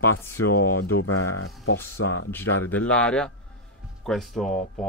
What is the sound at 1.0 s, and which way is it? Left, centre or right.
Speech, left.